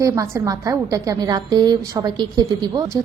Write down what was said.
মাছের মাথা, ওটাকে আমি রাতে সবাইকে খেতে দিব।